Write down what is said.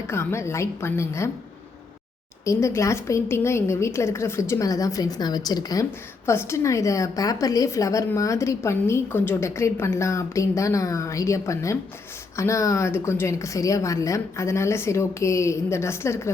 மறக்காமல் லைக் பண்ணுங்கள். இந்த கிளாஸ் பெயிண்டிங்கை எங்கள் வீட்டில் இருக்கிற ஃப்ரிட்ஜ் மேலே தான் ஃப்ரெண்ட்ஸ் நான் வச்சுருக்கேன். ஃபஸ்ட்டு நான் இதை பேப்பர்லேயே ஃப்ளவர் மாதிரி பண்ணி கொஞ்சம் டெக்கரேட் பண்ணலாம் அப்படின்னு தான் நான் ஐடியா பண்ணேன். ஆனால் அது கொஞ்சம் எனக்கு சரியாக வரல. அதனால் சரி ஓகே, இந்த ட்ரெஸ்ஸில் இருக்கிற